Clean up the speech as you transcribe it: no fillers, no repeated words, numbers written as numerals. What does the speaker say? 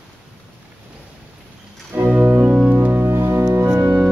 (no speech)